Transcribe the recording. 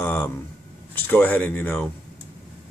Just go ahead and, you know,